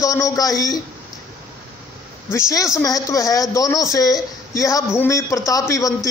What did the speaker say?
दोनों का ही विशेष महत्व है। दोनों से यह भूमि प्रतापी बनती।